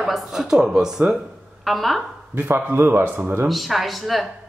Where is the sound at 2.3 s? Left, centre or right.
Right.